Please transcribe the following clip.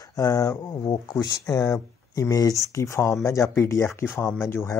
वो कुछ इमेज की फॉर्म में या PDF की फॉर्म में जो है।